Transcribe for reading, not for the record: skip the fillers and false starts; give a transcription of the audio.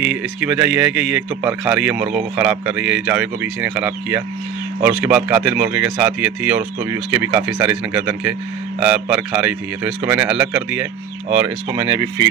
इसकी वजह यह है कि ये एक तो पर खा रही है, मुर्गों को ख़राब कर रही है, जावे को भी इसी ने ख़राब किया और उसके बाद कातिल मुर्गे के साथ ये थी और उसको भी, उसके भी काफ़ी सारे इसने गर्दन के पर खा रही थी। तो इसको मैंने अलग कर दिया है और इसको मैंने अभी फीड।